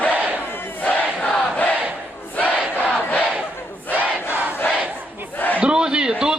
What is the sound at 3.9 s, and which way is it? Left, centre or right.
Crowd, left.